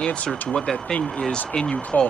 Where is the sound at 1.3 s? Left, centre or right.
Left.